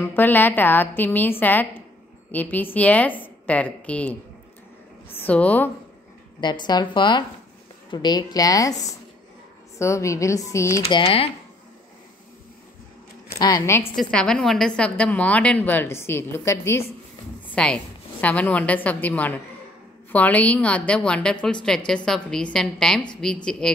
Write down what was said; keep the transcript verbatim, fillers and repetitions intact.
Temple at Artemis at Ephesus, Turkey. So that's all for today class. So we will see the uh, next seven wonders of the modern world. See, look at this side. Seven wonders of the modern. Following are the wonderful structures of recent times which.